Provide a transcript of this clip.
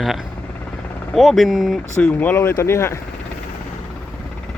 ฮะ โอ้บินสื่อหัวเราเลยตอนนี้ฮะ